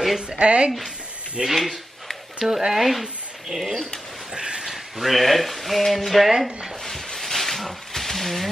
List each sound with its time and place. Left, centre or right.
0.4 s a woman's voice: right
2.3 s speech: centre
4.3 s a sound: right
4.6 s speech: centre
6.3 s speech: centre
6.8 s a sound: centre